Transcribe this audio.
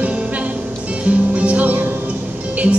We're told it's